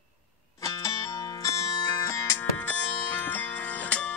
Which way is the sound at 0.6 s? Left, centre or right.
Left.